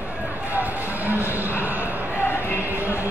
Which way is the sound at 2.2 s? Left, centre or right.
Left.